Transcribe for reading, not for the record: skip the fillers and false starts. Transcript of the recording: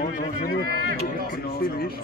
No, no, no, no.